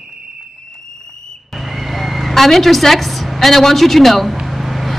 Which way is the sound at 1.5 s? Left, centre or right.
Centre.